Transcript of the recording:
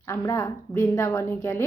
আমরা বৃন্দাবনে গেলে।